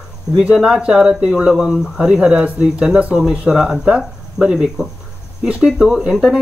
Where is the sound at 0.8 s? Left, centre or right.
Centre.